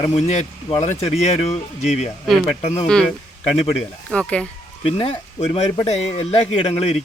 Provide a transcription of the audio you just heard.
കാരണം മുഞ്ഞ വളരെ ചെറിയൊരു ജീവിയാണ്, അതിന് പെട്ടെന്ന് നമുക്ക് കണ്ണിപ്പെടുകയില്ല. പിന്നെ ഒരുമാതിരിപ്പെട്ട എല്ലാ കീടങ്ങളും.